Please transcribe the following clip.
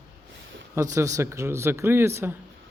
А це все закриється.